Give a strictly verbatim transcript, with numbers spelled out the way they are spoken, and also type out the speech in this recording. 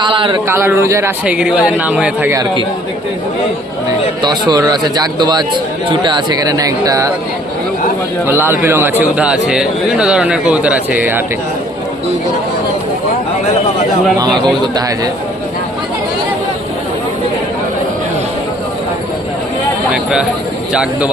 Colour colour অনুযায়ী রাজশাহী গিরিবাজের নাম হয়ে থাকে আর কি। মানে তসর আছে, জাগদোবাজ চুটা আছে, এখানে ন্যাংটা, লাল পিলং আছে, উধা আছে, বিভিন্ন ধরনের কবুতর আছে এই হাটে। মামা কবুতর দেখা যায়। একটা জাগদো।